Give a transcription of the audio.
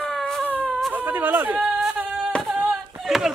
कथी भेलो गे? की भेल?